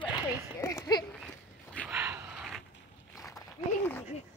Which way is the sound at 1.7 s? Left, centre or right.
Centre.